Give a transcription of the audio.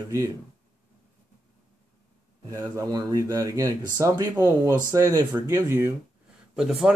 You. Yes, I want to read that again, because some people will say they forgive you, but the funny